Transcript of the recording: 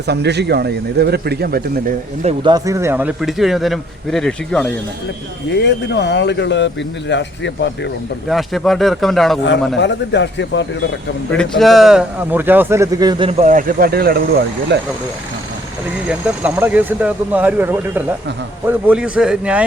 സംരക്ഷിക്കുകയാണ് ചെയ്യുന്നത്. ഇത് ഇവരെ പിടിക്കാൻ പറ്റുന്നില്ല. എന്താ ഉദാസീനതയാണോ, അല്ലെങ്കിൽ പിടിച്ചു കഴിയുമ്പോഴത്തേനും ഇവരെ രക്ഷിക്കുകയാണോ ചെയ്യുന്നത്? അല്ല, ഏതിനും ആളുകൾ പിന്നിൽ രാഷ്ട്രീയ പാർട്ടികളുണ്ടല്ലോ. രാഷ്ട്രീയ പാർട്ടി റെക്കമെൻഡ് ആണോ കൂടുതൽ? പലതും രാഷ്ട്രീയ പാർട്ടികളുടെ റെക്കമെൻഡ്. പിടിച്ച മൂർച്ചാവസ്ഥയിൽ എത്തിക്കഴിയുമ്പോഴത്തേനും രാഷ്ട്രീയ പാർട്ടികൾ ഇടപെടുവായിരിക്കും അല്ലേ? അല്ല, ഈ നമ്മുടെ കേസിന്റെ അകത്തൊന്നും ആരും ഇടപെട്ടിട്ടില്ല. അപ്പോൾ പോലീസ് ന്യായ.